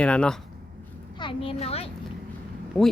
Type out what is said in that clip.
นี่ละเนาะ ถ่ายเณรน้อย อุ้ย